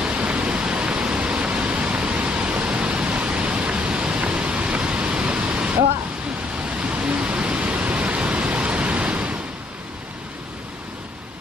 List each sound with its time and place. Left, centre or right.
0.0 s pink noise: right